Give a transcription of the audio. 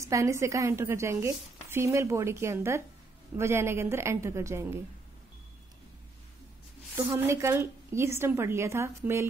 Penis से कहाँ enter कर जाएंगे? फीमेल बॉडी के अंदर, वजाइना के अंदर एंटर कर जाएंगे। तो हमने कल ये सिस्टम पढ़ लिया था मेल।